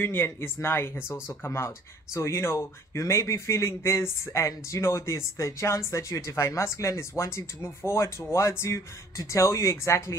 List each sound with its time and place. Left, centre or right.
0.0 s speech: left